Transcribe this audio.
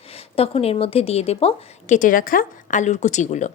তখন এর মধ্যে দিয়ে দেব কেটে রাখা আলুর কুচিগুলো।